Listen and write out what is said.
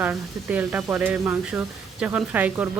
কারণ হচ্ছে তেলটা পরে মাংস যখন ফ্রাই করব।